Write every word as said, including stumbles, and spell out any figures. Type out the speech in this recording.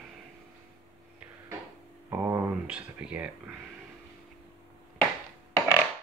Onto the baguette.